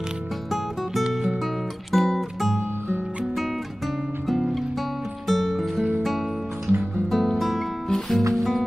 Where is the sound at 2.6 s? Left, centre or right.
Right.